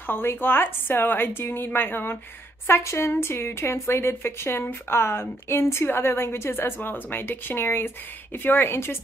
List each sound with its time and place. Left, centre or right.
0.0 s a woman's voice: left